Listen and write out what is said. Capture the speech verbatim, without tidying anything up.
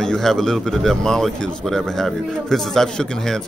You have a little bit of their molecules, whatever have you. For instance, I've shaken hands.